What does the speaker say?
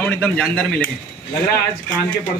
एकदम जानदार मिलेंगे। लग रहा है आज कान के।